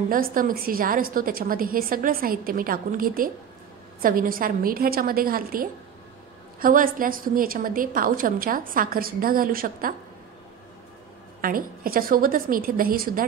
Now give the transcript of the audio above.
असतं, mixie jar असतो, त्याच्यामध्ये हे सगळं साहित्य मी टाकून घेते. चवीनुसार मीठ ह्याच्यामध्ये घालते. हवं असल्यास तुम्ही याच्यामध्ये पाव चमचा साखरसुद्धा घालू शकता. आणि ह्याच्यासोबतच मी इथे दहीसुद्धा.